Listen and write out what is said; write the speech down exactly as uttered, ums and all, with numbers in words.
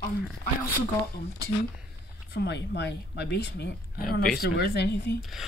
Um, I also got um two from my, my, my basement. I don't know if they're worth anything.